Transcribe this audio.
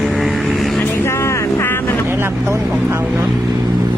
อันนี้ก็ถ้ามันในลำต้นของเขาเนาะ